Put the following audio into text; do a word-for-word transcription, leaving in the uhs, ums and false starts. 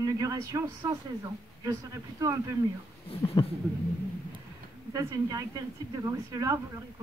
Inauguration cent seize ans. Je serais plutôt un peu mûr. Ça, c'est une caractéristique de Maurice Leloir, vous l'aurez compris.